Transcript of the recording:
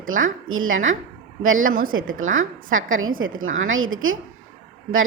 இல்லைன்னா வெல்லமும் சேர்த்துக்கலாம், சர்க்கரையும் சேர்த்துக்கலாம். ஆனால் இதுக்கு.